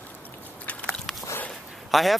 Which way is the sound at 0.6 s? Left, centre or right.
Centre.